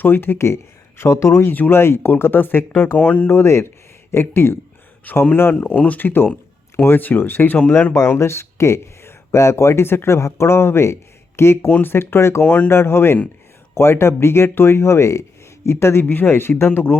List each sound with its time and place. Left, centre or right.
0.0 s speech: left
3.0 s speech: centre
3.3 s speech: left
5.1 s speech: left